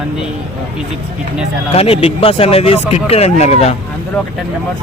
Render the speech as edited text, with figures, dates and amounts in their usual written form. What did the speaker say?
మంది physics, fitness ఎలా. కానీ బిగ్ బాస్ అనేది స్క్రిప్టెడ్ అంటున్నారు కదా. అందులో ఒక 10 మెంబర్స్.